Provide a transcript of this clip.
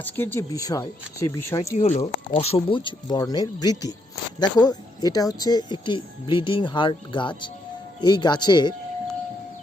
আজকের যে বিষয়, সে বিষয়টি হলো অসবুজ বর্ণের বৃতি। দেখো, এটা হচ্ছে একটি ব্লিডিং হার্ট গাছ। এই গাছে